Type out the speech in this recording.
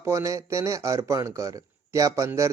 પાપોને તેને અર્પણ કર. ત્યાં 15.